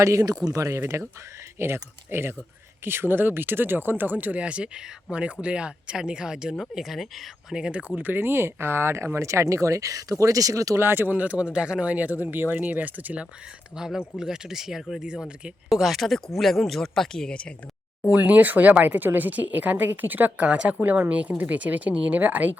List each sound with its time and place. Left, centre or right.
0.0 s speech: right
1.5 s speech: right; by 7.3 s centre
7.5 s speech: right
9.1 s speech: right
10.8 s speech: right
11.1 s speech: right
12.2 s speech: right
13.7 s speech: centre
18.1 s speech: right
20.4 s speech: right